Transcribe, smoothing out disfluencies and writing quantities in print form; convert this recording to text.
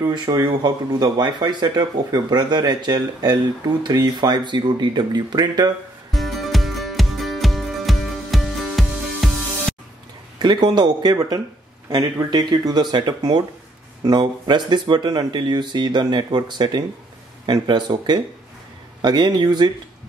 To show you how to do the Wi-Fi setup of your Brother HL-L2350DW printer. Click on the OK button and it will take you to the setup mode. Now press this button until you see the network setting and press OK. Again use it.